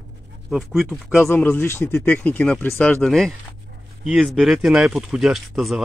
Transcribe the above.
в които показвам различните техники на присаждане и изберете най-подходящата за вас.